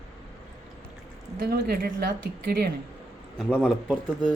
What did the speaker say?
ഇത് നിങ്ങൾ കേട്ടിട്ടില്ല, തിക്കിടിയാണ്. നമ്മളെ മലപ്പുറത്തത്.